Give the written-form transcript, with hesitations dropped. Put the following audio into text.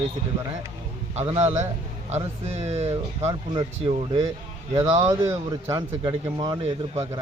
பேசிட்டு வரேன். அதனால் அரசு காழ்ப்புணர்ச்சியோடு ஏதாவது ஒரு சான்ஸு கிடைக்குமான்னு எதிர்பார்க்குற.